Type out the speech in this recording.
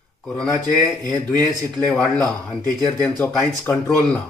कोरोनाचें हें दुयेंस इतलें वाडलां आनी तेचेर तेंचो कांयच कंट्रोल ना.